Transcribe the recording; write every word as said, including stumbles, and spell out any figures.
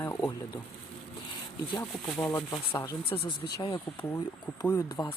Огляду. Я купувала два саджанці. Зазвичай я купую, купую два.